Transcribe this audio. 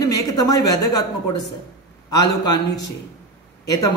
මේක තමයි වැදගත්ම කොටස ආලෝක අන්වීක්ෂයේ. ඒ තමයි.